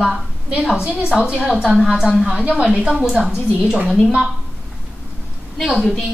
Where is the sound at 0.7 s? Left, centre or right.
Centre.